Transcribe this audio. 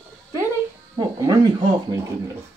Really? What? I'm only half naked now.